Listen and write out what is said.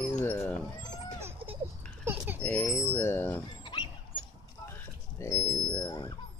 Hey there. Hey there. Hey there.